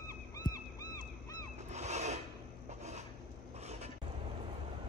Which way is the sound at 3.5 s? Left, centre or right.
Right.